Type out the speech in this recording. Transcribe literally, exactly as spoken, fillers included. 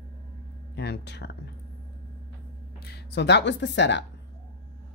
And turn. So that was the setup.